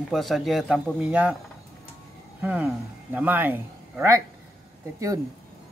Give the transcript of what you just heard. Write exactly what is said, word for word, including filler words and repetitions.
Simple saja tanpa minyak. Hmm, nyamai. Alright, stay tune.